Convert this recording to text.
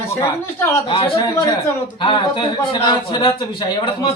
সে জিনিসটা আলাদা, সেটা তোমার ইচ্ছা মতো, তুমি হ্যাঁ, করতে পারো, না পারো। সেটা হচ্ছে বিষয়। এবারে তোমার।